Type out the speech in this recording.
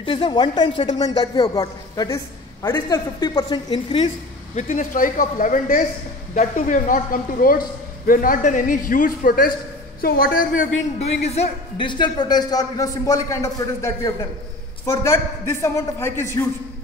It is a one-time settlement that we have got. That is additional 50% increase within a strike of 11 days. That too we have not come to roads. We have not done any huge protest. So whatever we have been doing is a digital protest or symbolic kind of protest that we have done. For that, this amount of hike is huge.